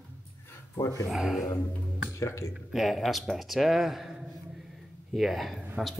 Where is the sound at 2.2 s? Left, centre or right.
Left.